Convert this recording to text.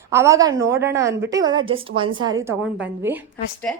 ಆವಾಗ ನೋಡೋಣ ಅಂದ್ಬಿಟ್ಟು ಇವಾಗ ಜಸ್ಟ್ ಒಂದು ಸಾರಿ ತೊಗೊಂಡು ಬಂದ್ವಿ ಅಷ್ಟೇ.